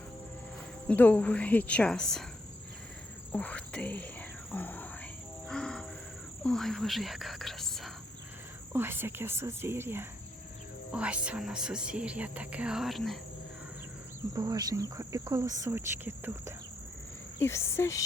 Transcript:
Довгий час. Ух ти! Ой. Ой, Боже, яка краса! Ось яке сузір'я. Ось воно сузір'я таке гарне. Боженько, і колосочки тут. І все,